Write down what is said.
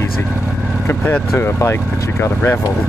Easy compared to a bike that you got to revel.